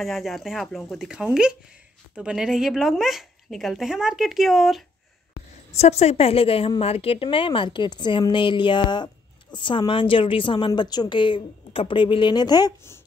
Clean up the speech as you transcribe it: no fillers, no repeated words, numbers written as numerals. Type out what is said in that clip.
जहाँ जाते हैं आप लोगों को दिखाऊंगी, तो बने रहिए ब्लॉग में। निकलते हैं मार्केट की ओर। सबसे पहले गए हम मार्केट में। मार्केट से हमने लिया सामान, ज़रूरी सामान, बच्चों के कपड़े भी लेने थे।